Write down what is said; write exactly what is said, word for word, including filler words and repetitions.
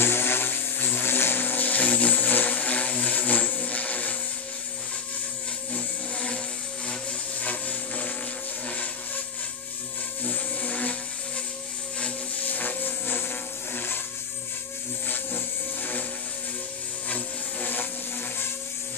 (no speech)